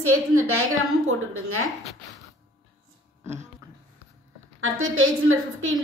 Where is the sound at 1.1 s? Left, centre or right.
Right.